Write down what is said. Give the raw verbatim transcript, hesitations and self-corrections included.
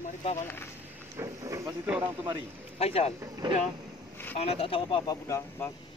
Mari bawa lah. Pas itu orang tu mari. Faizal. Ya. Anak tak tahu apa-apa budak, bang.